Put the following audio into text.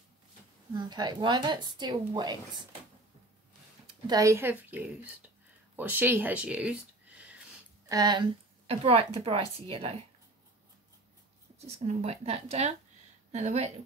Okay, while that's still wet, they have used, or she has used, the brighter yellow. I'm just going to wet that down. Now the wet